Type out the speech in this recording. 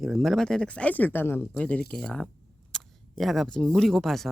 얼마나 받아야 될까? 사이즈 일단은 보여드릴게요. 얘가 지금 물이 고파서.